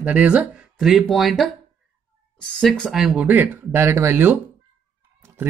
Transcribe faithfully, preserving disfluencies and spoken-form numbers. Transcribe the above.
That is three point six I am going to get direct value.